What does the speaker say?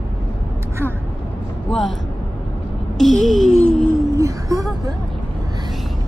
Ha. Wa.